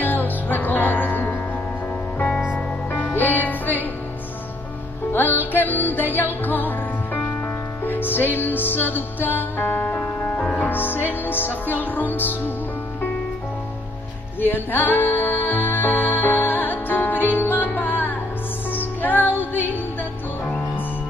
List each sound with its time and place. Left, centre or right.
0.0 s music: left
5.1 s music: left
10.4 s music: centre
10.7 s music: left
14.4 s music: left